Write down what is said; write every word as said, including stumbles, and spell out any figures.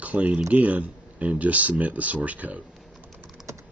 Clean again and just submit the source code.